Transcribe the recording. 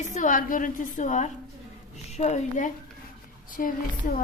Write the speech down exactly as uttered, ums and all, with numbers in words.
Var, görüntüsü var. Şöyle çevresi var.